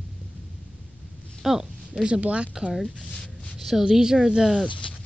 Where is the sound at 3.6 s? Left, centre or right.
Centre.